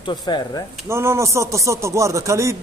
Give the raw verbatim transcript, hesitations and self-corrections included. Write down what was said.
F R? No, no, no, sotto, sotto, guarda, Khalid.